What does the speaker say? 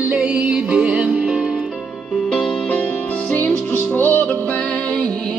Lady, seamstress for the band.